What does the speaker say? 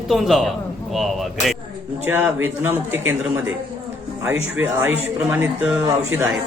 होऊन जावा. वा वा, ग्रेट. तुमच्या वेदनामुक्ती केंद्रामध्ये आयुष प्रमाणित औषध आहेत.